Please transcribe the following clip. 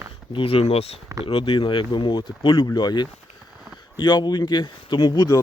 Дуже в нас родина, як би мовити, полюбляє яблуньки, тому буде.